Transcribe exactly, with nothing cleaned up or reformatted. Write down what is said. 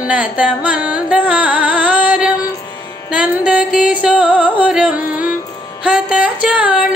నతమందారం నందకిశోరం హతచాణ.